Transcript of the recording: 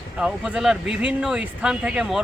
উপজেলার বিভিন্ন স্থান থেকে।